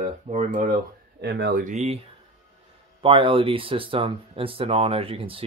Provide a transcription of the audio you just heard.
The Morimoto MLED bi-LED system, instant on, as you can see.